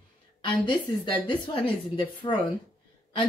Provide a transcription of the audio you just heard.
And this is that this one is in the front and